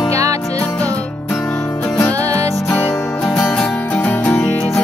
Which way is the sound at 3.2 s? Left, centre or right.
Centre.